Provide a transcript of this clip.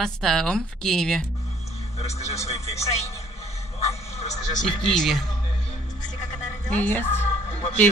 Старом в Киеве. Расскажи о своей песне. Расскажи о И в Киеве. Yes.